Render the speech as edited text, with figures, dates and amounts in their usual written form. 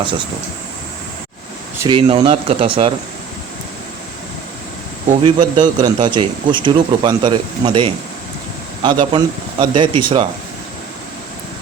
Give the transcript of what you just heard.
असतो. श्री नवनाथ कथासार ओवीबद्ध ग्रंथाचे गोष्टीरूप रूपांतरमध्ये आज आपण अध्याय तिसरा.